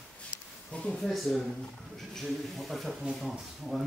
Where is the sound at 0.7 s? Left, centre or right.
Centre.